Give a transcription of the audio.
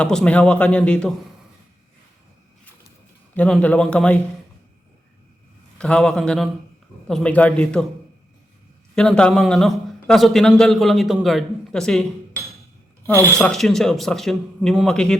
Tapos may hawakan yan dito. Ganon, dalawang kamay. Kahawakan ganon. Tapos may guard dito. Yan ang tamang ano. Kaso tinanggal ko lang itong guard kasi obstruction siya, obstruction. Hindi mo makikita.